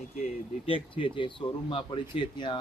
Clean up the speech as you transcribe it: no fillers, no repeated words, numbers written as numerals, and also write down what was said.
જે ડિટેક છે, જે શોરૂમમાં પડી છે, ત્યાં.